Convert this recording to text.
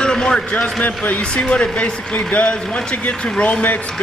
A little more adjustment, but you see what it basically does. Once you get to Romex,